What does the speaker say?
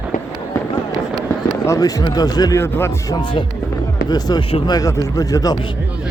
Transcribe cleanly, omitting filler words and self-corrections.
Abyśmy dożyli do 2027, to już będzie dobrze.